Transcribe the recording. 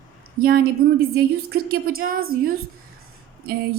Yani bunu biz ya 140 yapacağız, 100.